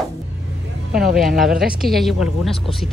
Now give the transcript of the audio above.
Bueno, vean, la verdad es que ya llevo algunas cositas.